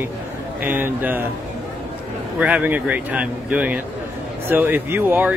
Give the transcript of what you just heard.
And we're having a great time doing it. So if you are